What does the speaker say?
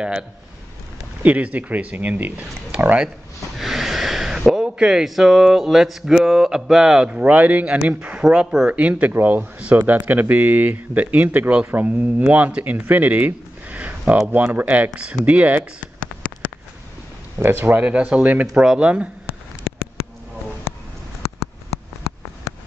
That it is decreasing indeed. All right. Okay, so let's go about writing an improper integral. So that's going to be the integral from 1 to infinity of 1 over x dx. Let's write it as a limit problem.